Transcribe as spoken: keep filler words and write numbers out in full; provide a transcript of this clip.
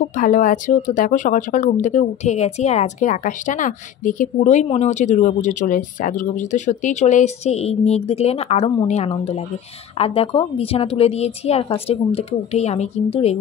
খুব ভালো আছো। তো দেখো, সকাল সকাল ঘুম থেকে উঠে গেছি, আর আজকের আকাশটা না দেখে পুরোই মনে হচ্ছে দুর্গাপুজো চলে এসেছে। আর দুর্গাপুজো তো সত্যিই চলে এসেছে, এই মেঘ দেখলে না আরও মনে আনন্দ লাগে। আর দেখো, বিছানা তুলে দিয়েছি, আর ফার্স্টে ঘুম থেকে উঠেই আমি কিন্তু।